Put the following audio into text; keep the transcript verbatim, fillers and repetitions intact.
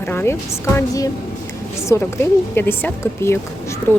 Грамів Скандії сорок гривень п'ятдесят копійок. Шпроти.